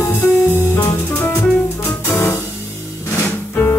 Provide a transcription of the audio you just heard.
(no speech)